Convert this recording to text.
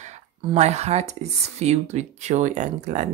My heart is filled with joy and gladness.